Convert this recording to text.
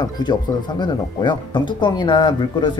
굳이 없어도 상관은 없고요. 병뚜껑이나 물그릇을